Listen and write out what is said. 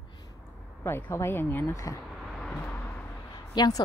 ปล่อยเขาไว้อย่างนี้นะคะ ยังสด